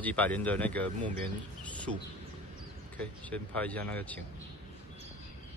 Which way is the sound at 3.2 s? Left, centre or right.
Centre.